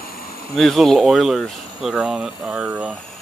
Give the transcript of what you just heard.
And these little oilers that are on it are